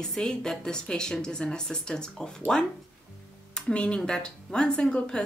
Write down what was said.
Say that this patient is an assistance of one, meaning that one single person.